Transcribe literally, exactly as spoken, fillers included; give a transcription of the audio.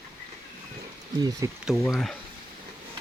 ยี่สิบตัว